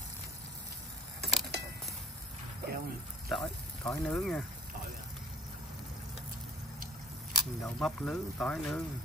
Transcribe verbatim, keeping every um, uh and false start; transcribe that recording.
Tỏi, tỏi nướng nha. Đậu bắp nướng, tỏi nướng.